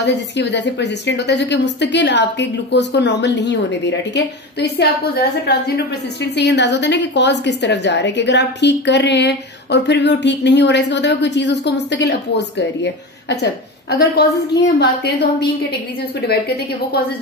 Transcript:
है जिसकी वजह से परसिस्टेंट होता है, जो कि मुस्तकिल आपके ग्लूकोज को नॉर्मल नहीं होने दे रहा, ठीक है। तो इससे आपको जरा सा ट्रांजिएंट और परसिस्टेंट से ये अंदाजा होता है ना कि कॉज किस तरफ जा रहा है, कि अगर आप ठीक कर रहे हैं और फिर भी वो ठीक नहीं हो रहा है, इसका मतलब कोई चीज उसको मुस्तकिल अपोज कर रही है। अच्छा, अगर कॉजेज की हम बात करें तो हम तीन कैटेगरीज में उसको डिवाइड करते हैं कि वो कॉजेज।